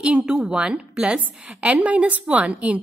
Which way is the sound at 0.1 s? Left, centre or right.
Centre.